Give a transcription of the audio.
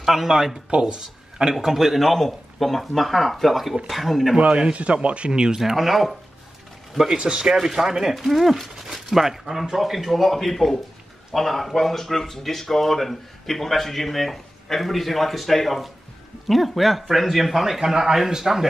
And my pulse, and it was completely normal. But my heart felt like it was pounding in my chest. Well, you need to stop watching news now. I know. But it's a scary time, isn't it? Right. And I'm talking to a lot of people on wellness groups and Discord and people messaging me. Everybody's in like a state of Yeah, we are. frenzy and panic, and I understand it.